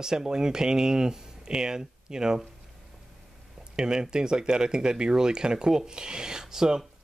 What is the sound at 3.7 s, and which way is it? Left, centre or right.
Speech, centre.